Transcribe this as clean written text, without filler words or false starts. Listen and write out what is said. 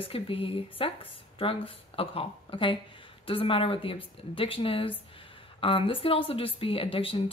This could be sex, drugs, alcohol, okay? Doesn't matter what the addiction is. This could also just be addiction.